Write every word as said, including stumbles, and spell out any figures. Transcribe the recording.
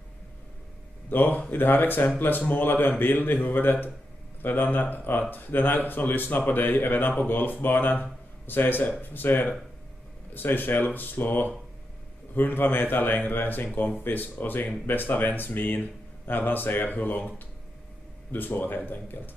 Då, i det här exemplet så målar du en bild i huvudet redan att den här som lyssnar på dig är redan på golfbanan och ser, sig, ser sig själv slå hundra meter längre än sin kompis och sin bästa väns min när han ser hur långt du slår helt enkelt.